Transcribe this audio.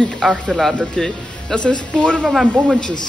Ik achterlaat, oké? Dat zijn sporen van mijn bommetjes.